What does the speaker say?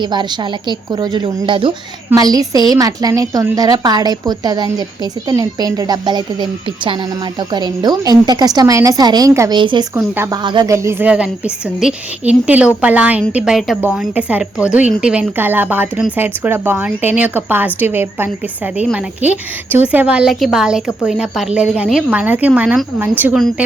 వర్షాలకి ఎక్కువ రోజులు ఉండదు, మళ్ళీ సేమ్ అట్లనే తొందర పాడైపోతుంది అని చెప్పేసి అయితే నేను పెయింట్ డబ్బాలు అయితే తెంపించాను అనమాట ఒక రెండు. ఎంత కష్టమైనా సరే ఇంకా వేసేసుకుంటా, బాగా గలీజ్గా కనిపిస్తుంది. ఇంటి లోపల ఇంటి బయట బాగుంటే సరిపోదు, ఇంటి వెనకాల బాత్రూమ్ సైడ్స్ కూడా బాగుంటేనే ఒక పాజిటివ్ వైపు అనిపిస్తుంది మనకి. చూసే వాళ్ళకి బాగాలేకపోయినా పర్లేదు కానీ మనకి మనం మంచిగా ఉంటే.